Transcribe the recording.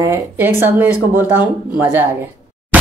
एक शब्द में इसको बोलता हूँ, मज़ा आ गया।